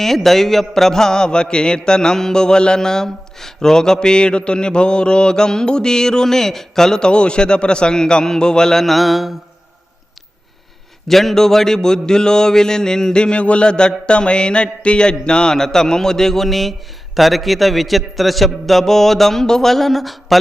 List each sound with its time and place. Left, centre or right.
0.0 s mantra: centre
11.1 s a sound: centre; by 15.5 s left
15.5 s mantra: centre
17.2 s a man's voice: centre